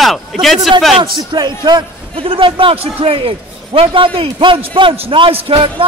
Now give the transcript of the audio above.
Against the fence. Look at the red marks you created, Kirk. Look at the red marks you created. Work that knee. Punch, punch. Nice, Kirk.